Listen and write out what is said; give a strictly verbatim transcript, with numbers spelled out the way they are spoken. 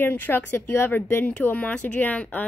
Jam trucks. If you ever been to a Monster Jam, um,